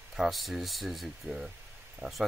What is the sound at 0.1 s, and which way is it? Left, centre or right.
Speech, centre.